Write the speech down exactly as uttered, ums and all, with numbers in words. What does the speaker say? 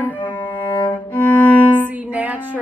C natural.